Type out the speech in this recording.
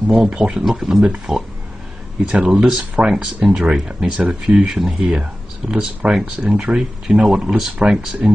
More important, look at the midfoot. He's had a Lisfranc's injury and he's had a fusion here. So Lisfranc's injury. Do you know what Lisfranc's